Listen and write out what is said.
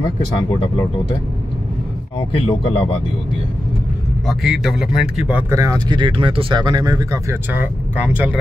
में किसान कोटा प्लॉट होते हैं, गाँव की लोकल आबादी होती है। बाकी डेवलपमेंट की बात करें आज की डेट में तो 7A में भी काफ़ी अच्छा काम चल रहा है।